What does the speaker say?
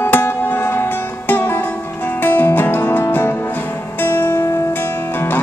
(no speech)